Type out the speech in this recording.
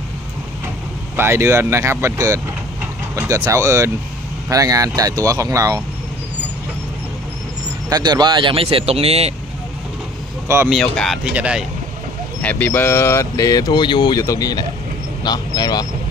ปลายเดือนนะครับวันเกิดสาวเอิญพนักงานจ่ายตั๋วของเรา ถ้าเกิดว่ายังไม่เสร็จตรงนี้ ก็มีโอกาสที่จะได้ Happy Birthday to you อยู่ตรงนี้แหละเนาะได้ปะ?